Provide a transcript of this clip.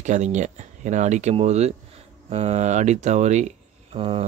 அடிக்காதீங்க. ஏன்னா அடிக்கும்போது அடி தவறி.